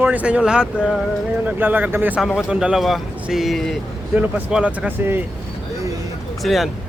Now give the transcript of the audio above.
Morning sa inyo lahat. Ngayon naglalakad kami, kasama ko itong dalawa, si Piolo Pascual at saka si sino yan?